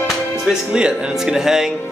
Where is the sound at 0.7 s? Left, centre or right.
Centre.